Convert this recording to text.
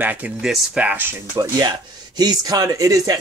Back in this fashion. But yeah, he's kind of, it is that